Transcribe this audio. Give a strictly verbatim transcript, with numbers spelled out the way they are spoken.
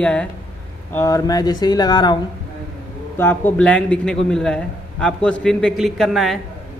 है और मैं जैसे ही लगा रहा हूँ तो आपको ब्लैंक दिखने को मिल रहा है। आपको स्क्रीन पे क्लिक करना है।